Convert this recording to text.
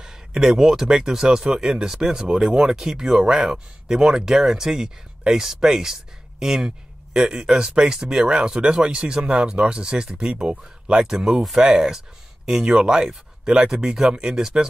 And they want to make themselves feel indispensable. They want to keep you around. They want to guarantee a space to be around. So that's why you see sometimes narcissistic people like to move fast in your life. They like to become indispensable.